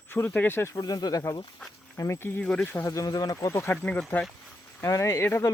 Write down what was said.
শুরু থেকে শেষ পর্যন্ত দেখাবো আমি কি কি করি শশার জমিতে, মানে কত খাটনি করতে হয়। মানে এটা তো।